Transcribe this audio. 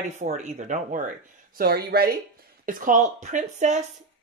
For it either. Don't worry. So are you ready? It's called Princess.